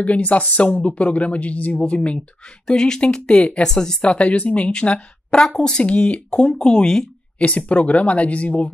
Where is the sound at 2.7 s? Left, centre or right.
Centre.